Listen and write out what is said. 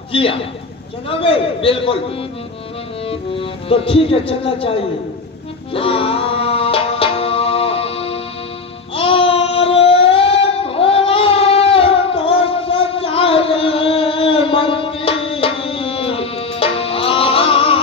जी हाँ। चलोगे? बिल्कुल। तो ठीक है, चलना चाहिए। अरे घोड़ा तो सजा ले मंत्री।